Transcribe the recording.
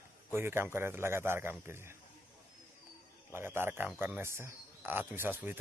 कोई भी काम कर रहे हैं तो लगातार काम कीजिए। लगातार काम करने से आत्मविश्वास पूरी।